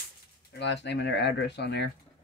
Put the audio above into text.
Their last name and their address on there.